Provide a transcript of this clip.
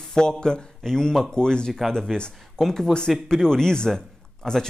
Foca em uma coisa de cada vez. Como que você prioriza as atividades?